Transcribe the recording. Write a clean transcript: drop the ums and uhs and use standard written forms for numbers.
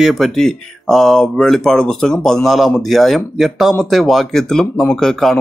പറ്റി വെളിപ്പാട് പുസ്തകം 14-ാം അധ്യായം 8-ാമത്തെ വാക്യത്തിലും നമുക്ക് കാണും.